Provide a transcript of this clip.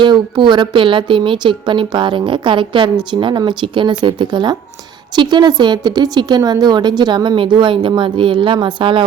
உப்பு உரப்பு எல்லாத்தையுமே செக் பண்ணி பாருங்கள். கரெக்டாக இருந்துச்சுன்னா நம்ம சிக்கனை சேர்த்துக்கலாம். சிக்கனை சேர்த்துட்டு சிக்கன் வந்து உடஞ்சிடாமல் மெதுவாக இந்த மாதிரி எல்லா மசாலா.